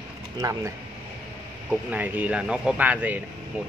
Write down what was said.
5 này. Cục này thì là nó có 3 dề này, 1.